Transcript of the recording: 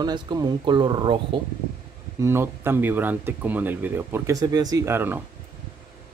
Es como un color rojo, no tan vibrante como en el video. ¿Por qué se ve así? I don't know.